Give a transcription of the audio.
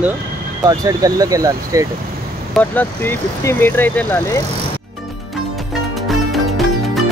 అటు సైడ్ గల్లీలోకి వెళ్ళాలి స్టేట్. అట్లా 350 మీటర్ అయితే వెళ్ళాలి.